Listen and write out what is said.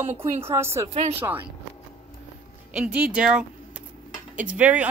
McQueen crossed to the finish line. Indeed, Daryl. It's very